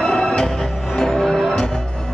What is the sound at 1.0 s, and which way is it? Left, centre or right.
Music, centre.